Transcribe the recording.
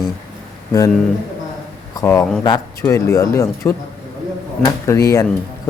เงิน ของรัฐช่วยเหลือเรื่องชุด นักเรียน